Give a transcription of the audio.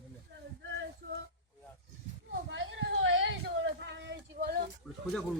সোজা করুন।